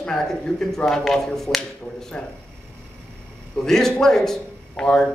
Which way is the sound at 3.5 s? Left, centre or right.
Centre.